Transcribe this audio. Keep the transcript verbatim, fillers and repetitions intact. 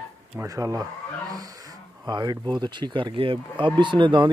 माशाल्लाह हाइट बहुत अच्छी कर गया। अब इसने दांत।